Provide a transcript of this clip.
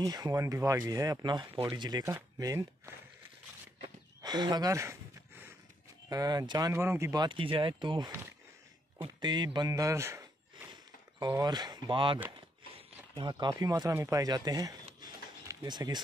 One विभाग भी है अपना पौड़ी ज़िले का मेन। अगर जानवरों की बात की जाए तो कुत्ते, बंदर और बाघ यहाँ काफ़ी मात्रा में पाए जाते हैं, जैसा कि।